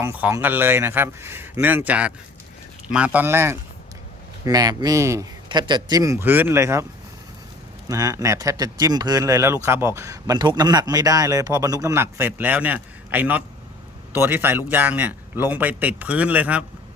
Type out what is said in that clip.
ของกันเลยนะครับ เนื่องจาก มาตอนแรก แหนบนี่แทบจะจิ้มพื้นเลยครับ นะฮะแหนบแทบจะจิ้มพื้นเลยแล้วลูกค้าบอกบรรทุกน้ำหนักไม่ได้เลย พอบรรทุกน้ำหนักเสร็จแล้วเนี่ยไอ้น็อต ตัวที่ใส่ลูกยางเนี่ย ลงไปติดพื้นเลยครับ